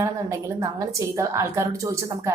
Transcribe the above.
ആണെന്നുണ്ടെങ്കിലും അങ്ങനെ ചെയ്ത ആൾക്കാരോട് ചോദിച്ചാൽ നമുക്ക്.